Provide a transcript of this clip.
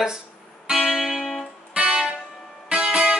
Tres.